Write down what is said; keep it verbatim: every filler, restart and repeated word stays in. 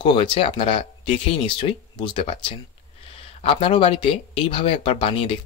হয়েছে, আপনারা দেখেই নিশ্চয়ই বুঝতে পারছেন। আপনারাও বাড়িতে এইভাবে একবার বানিয়ে দেখতে।